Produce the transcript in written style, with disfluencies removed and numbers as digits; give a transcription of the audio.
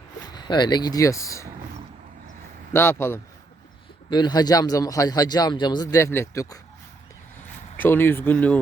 Öyle gidiyoruz. Ne yapalım? Böyle hacı amcamızı defnettik. Çoğunu üzgünlüğü.